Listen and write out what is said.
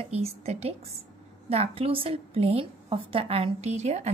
Aesthetics, the occlusal plane of the anterior and